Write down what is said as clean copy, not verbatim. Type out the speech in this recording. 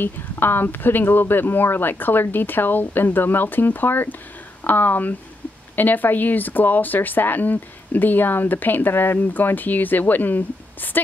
Putting a little bit more like color detail in the melting part. And if I use gloss or satin, the paint that I'm going to use, it wouldn't stick.